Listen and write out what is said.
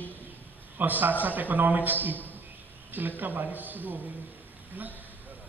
और साथ साथ इकोनॉमिक्स की। मुझे लगता है बारिश शुरू हो गई है ना।